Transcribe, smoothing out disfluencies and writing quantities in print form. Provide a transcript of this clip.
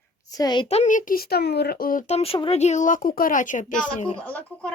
Це, і там якісь там, там що вроді Ла Кукарача пісня. Да, Ла.